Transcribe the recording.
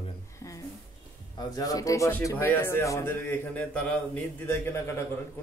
হ্যাঁ। আর যারা প্রবাসী ভাই আছে আমাদের এখানে, তারা নির্দ্বিধায় কেনাকাটা করেন।